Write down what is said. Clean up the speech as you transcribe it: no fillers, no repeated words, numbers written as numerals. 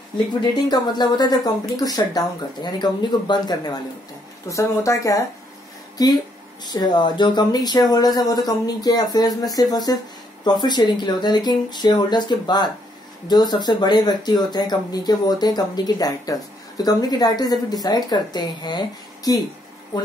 Liquidating का मतलब होता है जब कंपनी को शट डाउन करते हैं, यानी कंपनी को बंद करने वाले होते हैं। तो उस समय होता क्या है कि जो कंपनी के शेयर होल्डर्स हैं वो तो कंपनी के अफेयर्स में सिर्फ और सिर्फ प्रॉफिट शेयरिंग के लिए होते हैं, लेकिन शेयर होल्डर्स के बाद जो सबसे बड़े व्यक्ति होते हैं कंपनी के, वो होते हैं कंपनी के डायरेक्टर्स। तो कंपनी के डायरेक्टर्स जब डिसाइड करते हैं कि